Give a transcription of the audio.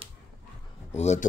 We'll let the